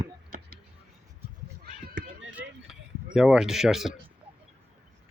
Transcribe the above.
Yavaş düşersin.